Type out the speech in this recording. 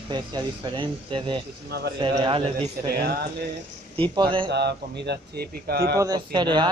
Especias diferentes, de cereales diferentes, tipos de comidas típicas, tipos de cereales.